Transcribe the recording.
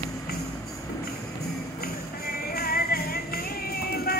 हरनी।